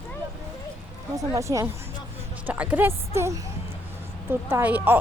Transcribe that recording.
To są właśnie jeszcze agresty. Tutaj, o,